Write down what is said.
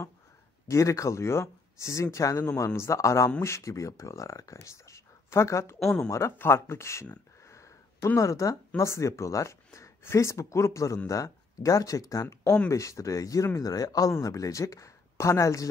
Geri kalıyor. Sizin kendi numaranızda aranmış gibi yapıyorlar arkadaşlar. Fakat o numara farklı kişinin. Bunları da nasıl yapıyorlar? Facebook gruplarında gerçekten 15 liraya 20 liraya alınabilecek panelciler.